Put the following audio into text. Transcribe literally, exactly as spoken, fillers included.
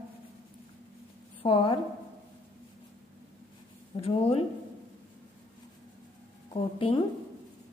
For roll coating.